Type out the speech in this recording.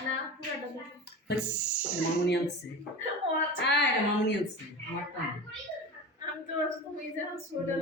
না, পুরাটা। মামুনি আনছে। ও আচ্ছা। এটা মামুনি আনছে, আমারটা না। আমি তো তুমি যা সোডা।